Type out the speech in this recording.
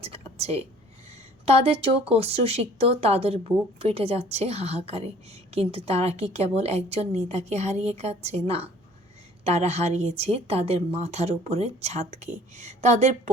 কাঁদছে। তাদের চোখ অশ্রুসিক্ত, তাদের বুক ফেটে যাচ্ছে হাহাকারে। কিন্তু তারা কি কেবল একজন নেতাকে হারিয়ে কাঁদছে? না, তারা হারিয়েছে তাদের মাথার উপরের ছাদকে, তাদের।